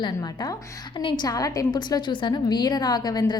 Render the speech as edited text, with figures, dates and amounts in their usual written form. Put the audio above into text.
అనమాట. నేను చాలా టెంపుల్స్లో చూసాను వీర రాఘవేంద్ర.